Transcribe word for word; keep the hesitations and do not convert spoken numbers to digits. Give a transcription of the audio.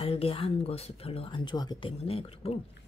달게 한 것을 별로 안 좋아하기 때문에. 그리고.